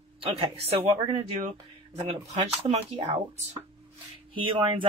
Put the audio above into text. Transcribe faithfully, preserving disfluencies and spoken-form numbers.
Okay, so what we're gonna do is I'm gonna punch the monkey out. He lines